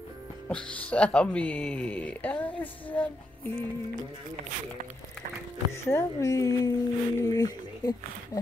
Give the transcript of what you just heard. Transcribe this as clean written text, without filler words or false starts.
Sabi. Ah, Sabi. Sabi.